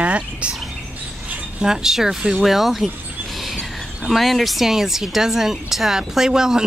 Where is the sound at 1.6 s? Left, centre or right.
Centre.